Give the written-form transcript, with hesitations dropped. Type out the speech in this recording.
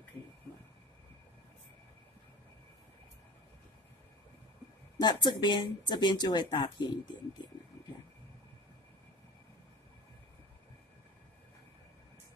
可以画。那这边就会大片一点点了，你看。